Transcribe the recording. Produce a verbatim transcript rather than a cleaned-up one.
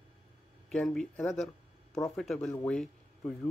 can be another profitable way to use.